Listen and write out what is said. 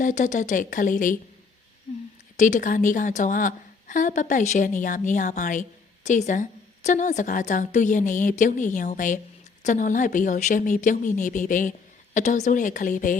တက်တက်တဲ့ခလေးလေး။ဒီတခါနေကကြောင်ကဟမ်းပပတ်ရဲနေရမြင်ရပါတယ်။ကြည်စံကျွန်တော်စကားကြောင့်သူရင်နေရင်ပြုံးနေရင်ပဲကျွန်တော်လိုက်ပြီးတော့ရဲမိပြုံးမိနေပြီပဲ။အတော်ဆိုးတဲ့ကလေးပဲ။